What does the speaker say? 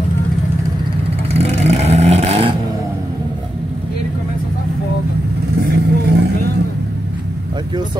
E ele começa a dar folga. Se for andando. Aqui o